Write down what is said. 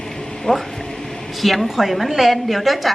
โอ้ เขียงข่อยมันแล่น เดี๋ยวเด้อจ้ะ